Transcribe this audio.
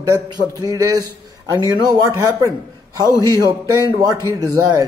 Death for 3 days, and you know what happened, how he obtained what he desired.